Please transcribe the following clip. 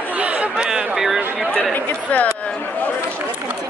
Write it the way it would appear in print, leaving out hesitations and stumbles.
Man, Beirut, you did it. I think it's the.